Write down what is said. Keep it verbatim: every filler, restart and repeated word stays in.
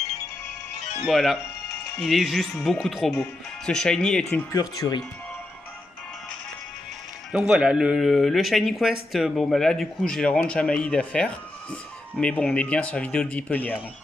Voilà, il est juste beaucoup trop beau. Ce shiny est une pure tuerie. Donc voilà, le, le Shiny Quest, bon bah là du coup j'ai le Ranchamaïd à faire. Mais bon, on est bien sur la vidéo de Vipélierre.